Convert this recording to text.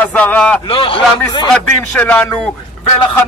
חזרה למשרדים שלנו.